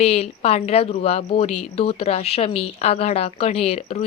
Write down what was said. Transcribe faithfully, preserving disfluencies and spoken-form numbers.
Bell, पांढऱ्या दुर्वा, बोरी, धोत्रा, शमी, आघाडा, कण्हेर.